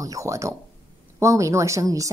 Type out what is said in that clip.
易活动。汪维诺生于。